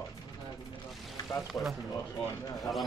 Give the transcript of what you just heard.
That's why. On.